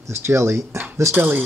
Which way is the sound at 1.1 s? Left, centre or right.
Right.